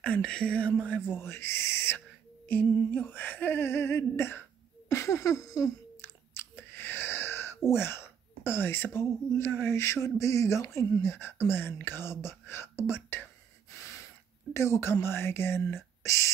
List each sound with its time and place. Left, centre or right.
0.0 s a sound: centre
1.0 s humming: left
2.4 s humming: left
5.9 s chewing: left
7.7 s humming: left
10.0 s speech: left
11.0 s humming: left
13.7 s a sound: left